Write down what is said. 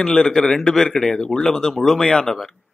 இருக்கிற ரெண்டு பேர் கிடையாது, உள்ள வந்து முழுமையானவர்.